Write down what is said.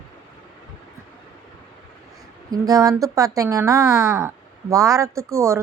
இங்கே வந்து பார்த்திங்கன்னா வாரத்துக்கு ஒரு.